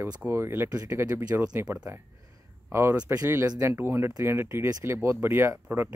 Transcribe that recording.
उसको इलेक्ट्रिसिटी का जब भी ज़रूरत नहीं पड़ता है। और specially less than 200-300 TDS के लिए बहुत बढ़िया प्रोडक्ट।